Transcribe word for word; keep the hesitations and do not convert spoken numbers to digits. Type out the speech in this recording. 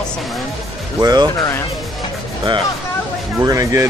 Awesome, man. Just Well, looking around. uh, we're gonna get.